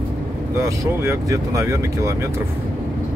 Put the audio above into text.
Да, шел я где-то, наверное, километров.